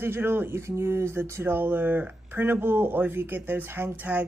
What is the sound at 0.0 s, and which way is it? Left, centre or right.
Speech, right.